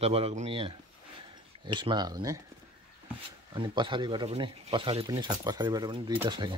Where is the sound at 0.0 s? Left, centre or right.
Right.